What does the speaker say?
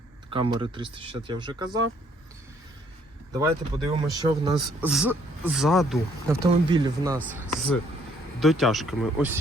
Камери 360 я вже казав. Давайте подивимося, що в нас ззаду. Автомобіль в нас з дотяжками. Ось.